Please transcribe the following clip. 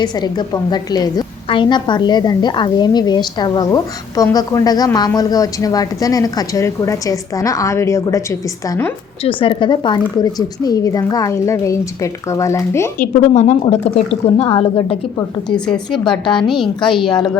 సరిగ్గా పొంగట్లేదు. అయినా పర్లేదండి, అవేమీ వేస్ట్ అవ్వవు. పొంగకుండగా మామూలుగా వచ్చిన వాటితో నేను కచోరీ కూడా చేస్తాను. ఆ వీడియో కూడా చూపిస్తాను. చూసారు కదా, పానీపూరి చిప్స్ని ఈ విధంగా ఆయిల్లో వేయించి పెట్టుకోవాలండి. ఇప్పుడు మనం ఉడకపెట్టుకున్న ఆలుగడ్డకి పొట్టు తీసేసి బఠానీ ఇంకా ఈ ఆలుగడ్డ.